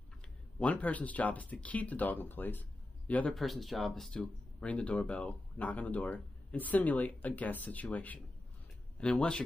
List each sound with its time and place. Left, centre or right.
0.6 s speech: centre